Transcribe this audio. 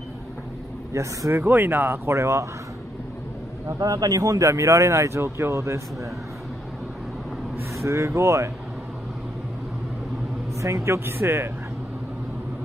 いや、すごいな、これは。なかなか日本では見られない状況ですね。すごい。選挙規制。